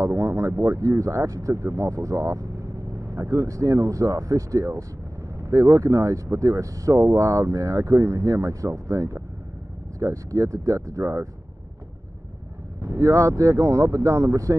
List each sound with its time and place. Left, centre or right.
0.0 s speech: right
12.8 s speech: right